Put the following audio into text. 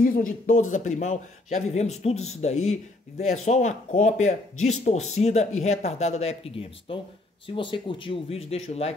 De todos a Primal, já vivemos tudo isso daí, é só uma cópia distorcida e retardada da Epic Games. Então, se você curtiu o vídeo, deixa o like.